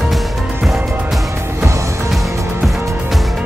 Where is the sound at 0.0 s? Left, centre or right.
Centre.